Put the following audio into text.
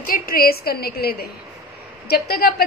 के ट्रेस करने के लिए दें। जब तक आप।